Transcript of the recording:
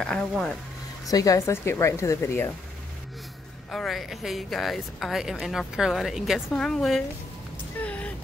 I want. So you guys, let's get right into the video. All right, hey you guys, I am in North Carolina, and guess who I'm with?